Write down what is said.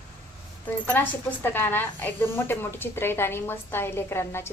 तुम्ही पण असे पुस्तक आणा, एकदम मोठे मोठे चित्र आहेत आणि मस्त आहे लेकरांना.